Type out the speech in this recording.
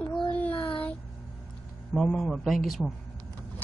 Good night. Mama, flying kiss mo.